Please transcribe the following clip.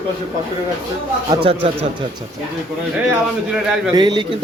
পাশে পাথরে রাখছে। আচ্ছা আচ্ছা আচ্ছা আচ্ছা আচ্ছা আচ্ছা। ডেইলি কিন্তু।